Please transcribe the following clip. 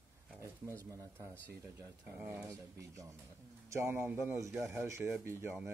Etməz mənə təsir əgər tən eləsə biganələr. Canandan özgə hər şeyə biganəyəm.